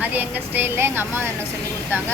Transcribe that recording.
அது எங்கள் ஸ்டைலில் எங்கள் அம்மா என்ன சொல்லி கொடுத்தாங்க.